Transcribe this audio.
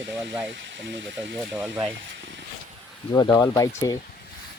ધવલભાઈ, તમને બતાવજો. ધવલભાઈ, જુઓ, ધવલભાઈ છે.